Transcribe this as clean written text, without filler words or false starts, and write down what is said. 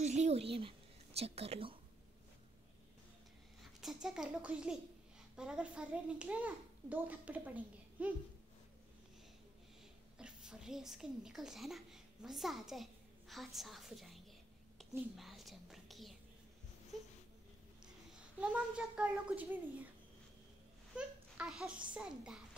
खुजली हो रही है, मैं चेक कर लो। अच्छा अच्छा कर लो खुजली, पर अगर फर्रे निकले ना दो थप्पड़ पड़ेंगे। अगर फर्रे उसके निकल जाए ना मज़ा आ जाए, हाथ साफ हो जाएंगे। कितनी मैल जम रखी है। लो मैम चेक कर लो, कुछ भी नहीं है। I have said that.